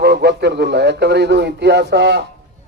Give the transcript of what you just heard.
ಗೊತ್ತಿರುದಿಲ್ಲ. ಯಾಕಂದ್ರೆ ಇದು ಇತಿಹಾಸ.